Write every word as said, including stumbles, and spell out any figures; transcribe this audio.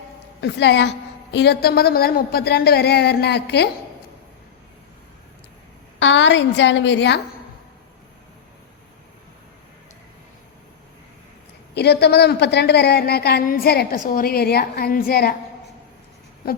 മനസ്സിലായ? ഇരുപത്തൊമ്പത് മുതൽ മുപ്പത്തിരണ്ട് വരെ വരുന്ന ആൾക്ക് ആറ് ഇഞ്ചാണ് വരിക. ഇരുപത്തൊമ്പത് മുപ്പത്തിരണ്ട് വരെ വരുന്ന ആൾക്ക് അഞ്ചര കേട്ടോ, സോറി, വരിക അഞ്ചര.